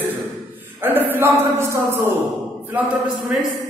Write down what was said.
And a philanthropist also. Philanthropist means